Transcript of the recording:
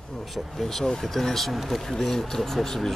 Non so, pensavo che tenesse un po' più dentro, forse bisogna.